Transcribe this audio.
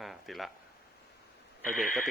ติดละ ไฟเบรกก็ติด